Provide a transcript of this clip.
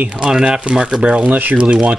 On an aftermarket barrel unless you really want.